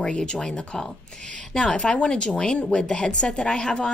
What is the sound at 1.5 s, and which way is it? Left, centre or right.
Speech, left.